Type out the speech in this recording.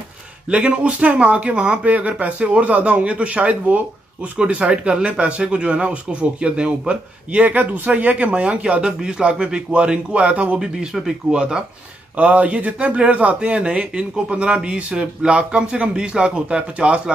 लेकिन उस टाइम आके वहां पे अगर पैसे और ज्यादा होंगे तो शायद वो उसको डिसाइड कर लें, पैसे को जो है ना उसको फोकियत दें ऊपर। ये एक है। दूसरा ये है कि मयंक यादव 20 लाख में पिक हुआ, रिंकू आया था वो भी 20 में पिक हुआ था। ये जितने प्लेयर्स आते हैं नए, इनको 15-20 लाख, कम से कम 20 लाख होता है, 50 लाख।